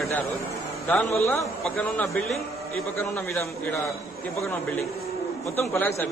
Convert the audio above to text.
కట్టారు. దానివల్ల పక్కనున్న బిల్డింగ్, ఈ పక్కనున్న బిల్డింగ్ మొత్తం కొలాప్స్.